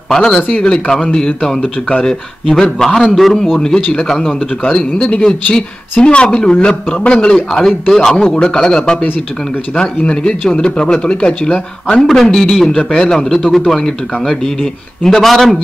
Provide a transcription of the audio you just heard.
பல ரசிகர்களை கவர்ந்து இழுத்த வந்துட்டு இருக்காரு. இவர் வாரந்தோறும் ஒரு நிகழ்ச்சியில கலந்து வந்துட்டு இருக்காரு. இந்த நிகழ்ச்சி சினிமாவில் உள்ள பிரபலங்களை அழைத்து அவங்க கூட கலகலப்பா பேசிட்டு இருக்க நிகழ்ச்சி தான். இந்த நிகழ்ச்சி வந்துட்டு பிரபல தொலைக்காட்சியில அன்புடன் டிடி என்ற பெயர்ல வந்துட்டு தொகுத்து வழங்கிட்டு இருக்காங்க டிடி. இந்த வாரம்